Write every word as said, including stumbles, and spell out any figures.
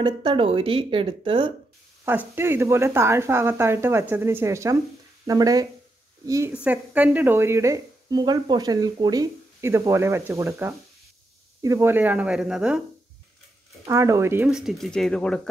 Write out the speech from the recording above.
അടുത്ത ഡോരി എടുത്ത് ഫസ്റ്റ് ഇതുപോലെ താഴ്ഭാഗത്തായിട്ട് വച്ചതിന് ശേഷം നമ്മുടെ ഈ സെക്കൻഡ് ഡോരിയുടെ മുകൾ പോർഷനിൽ കൂടി ഇതുപോലെ വച്ച് കൊടുക്കാം. ഇതുപോലെയാണ് വരുന്നത്. ആ ഡോരിയും സ്റ്റിച്ച് ചെയ്ത് കൊടുക്കാം.